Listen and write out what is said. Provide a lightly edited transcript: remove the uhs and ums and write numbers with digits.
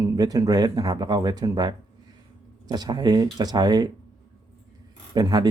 Western Red นะครับ แล้วก็ Western Black จะใช้เป็น hard.